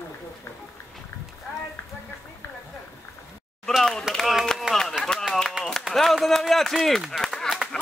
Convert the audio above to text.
Bravo da to stane, bravo! Bravo za navijači!